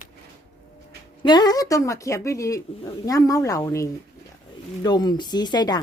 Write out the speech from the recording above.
เนี่ยต้นมะเขียบวิดีย่ำเมาเหล่านี่ ดมสีใส่ดัง